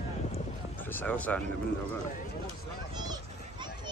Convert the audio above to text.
For sale sign in the window there.